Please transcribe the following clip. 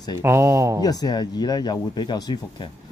呢個42咧又會比較舒服嘅。